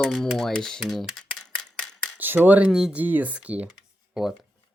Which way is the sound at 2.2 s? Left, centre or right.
Right.